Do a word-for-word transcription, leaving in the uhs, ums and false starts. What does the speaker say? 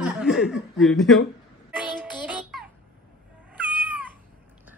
Video.